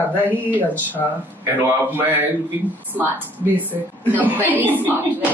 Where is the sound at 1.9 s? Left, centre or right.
Right.